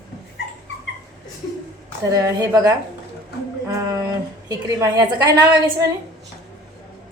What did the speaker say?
तर हे बघा, ही क्रीम आहे. याचं काय नाव आहे शिवानी?